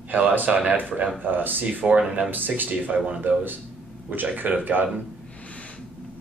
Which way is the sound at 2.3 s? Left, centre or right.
Right.